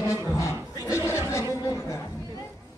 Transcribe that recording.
Iko tunakumbuka.